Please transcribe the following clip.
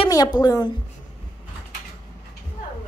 Give me a balloon.